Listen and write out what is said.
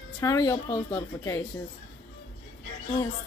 Turn on your post notifications. And